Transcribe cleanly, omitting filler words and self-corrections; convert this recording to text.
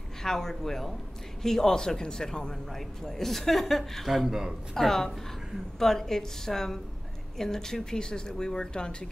Howard will. He also can sit home and write plays. Done both. But it's in the two pieces that we worked on together.